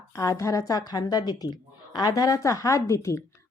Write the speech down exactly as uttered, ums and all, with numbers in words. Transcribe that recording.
आधाराचा खांदा देतील, आधाराचा हात देतील.